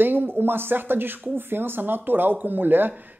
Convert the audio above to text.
Tem uma certa desconfiança natural com mulher.